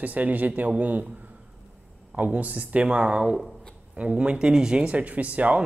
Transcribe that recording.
Sei se a LG tem algum sistema, alguma inteligência artificial,